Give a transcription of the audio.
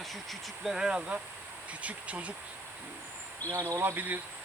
Şu küçükler herhalde küçük çocuk yani olabilir.